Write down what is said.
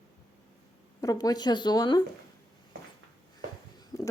Робоча зона.